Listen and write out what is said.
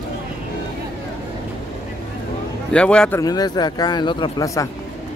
Ya voy a terminar este de acá en la otra plaza.